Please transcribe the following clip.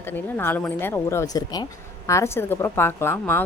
தண்ணியில் 4 மணி நேரம் ஊற வச்சுருக்கேன். அரைச்சதுக்கப்புறம் பார்க்கலாம் மாவு.